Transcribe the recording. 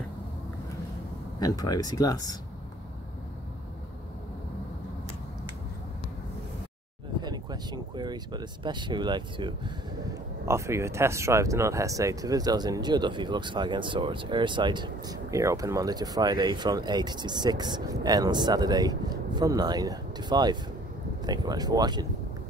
And privacy glass. If you have any question, queries, but especially would like to offer you a test drive, do not hesitate to visit us in Joe Duffy Volkswagen Swords Airside. We are open Monday to Friday from 8 to 6 and on Saturday from 9 to 5. Thank you much for watching.